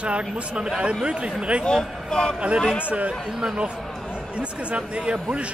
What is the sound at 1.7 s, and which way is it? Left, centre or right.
Speech, centre.